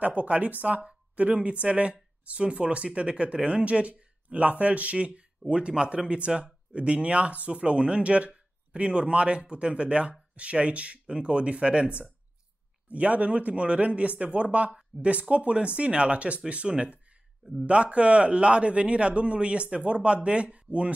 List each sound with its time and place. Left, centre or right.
0.0 s speech: right